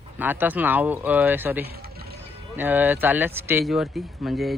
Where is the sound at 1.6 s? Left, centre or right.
Right.